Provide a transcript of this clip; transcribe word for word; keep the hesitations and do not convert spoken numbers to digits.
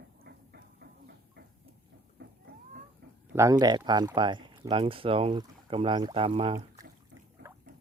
หลังแดกผ่านไป หลังสองกำลังตามมา